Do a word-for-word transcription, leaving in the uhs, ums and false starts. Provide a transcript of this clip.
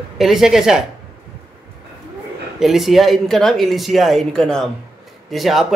Alicia कैसा है? Alicia, इनका नाम एलिसिया है, इनका नाम जैसे आपका।